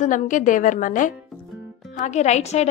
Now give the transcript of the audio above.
ನಮಗೆ ದೇವರ ಮನೆ. ಹಾಗೆ ರೈಟ್ ಸೈಡ್.